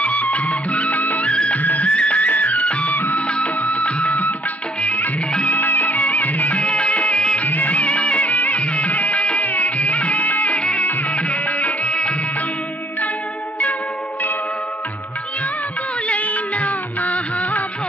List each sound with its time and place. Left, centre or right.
0.0 s music: left
1.3 s music: left
5.4 s music: left
7.4 s music: left
9.4 s music: left
9.8 s music: left
10.6 s music: left
11.2 s music: left
11.9 s music: left
16.1 s music: left